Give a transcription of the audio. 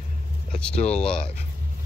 That's still alive.